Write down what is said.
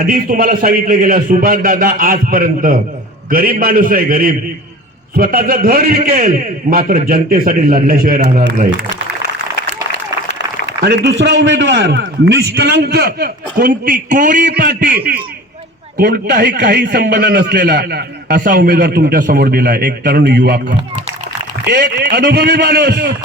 आधीच तुम्हाला सांगितलं गेलं, सुभाष दादा आजपर्यंत गरीब माणूस आहे, गरीब, स्वतःचं घर विकेल, मात्र जनतेसाठी लढल्याशिवाय राहणार नाही. आणि दुसरा उमेदवार निष्कलंक, कोणती कोरी पाटी, कोणताही काही संबंध नसलेला असा उमेदवार तुमच्या समोर दिलाय. एक तरुण युवक, एक अनुभवी माणूस.